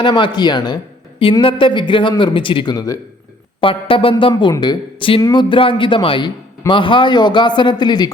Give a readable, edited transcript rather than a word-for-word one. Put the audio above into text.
അടിസ്ഥാനമാക്കിയാണ് ഇന്നത്തെ വിഗ്രഹം നിർമ്മിച്ചിരിക്കുന്നത്. പട്ടബന്ധം പൂണ്ട് ചിന്മുദ്രാങ്കിതമായി മഹായോഗാസനത്തിലിരിക്കുന്ന.